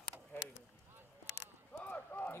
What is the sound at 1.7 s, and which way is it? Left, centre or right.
Clip-clop, left.